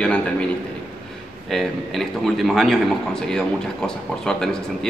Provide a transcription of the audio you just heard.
Ante el Ministerio. En estos últimos años hemos conseguido muchas cosas, por suerte, en ese sentido.